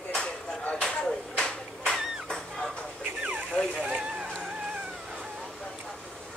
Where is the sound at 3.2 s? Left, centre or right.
Right.